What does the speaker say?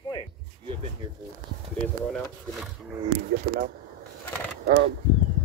You have been here for 2 days in a row now. Give me yes or no.